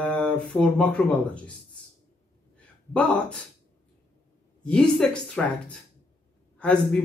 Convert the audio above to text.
for microbiologists. But yeast extract has been